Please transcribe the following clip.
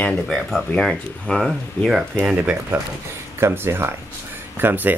Panda bear puppy, aren't you? Huh? You're a panda bear puppy. Come say hi. Come say